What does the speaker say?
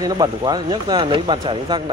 Nó bẩn quá nhấc ra lấy bàn chải đánh răng.